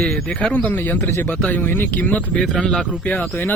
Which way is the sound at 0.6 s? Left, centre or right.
Left.